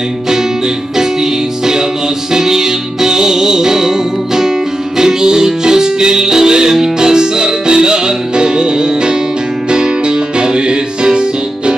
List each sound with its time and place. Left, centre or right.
2.3 s music: centre
4.9 s music: centre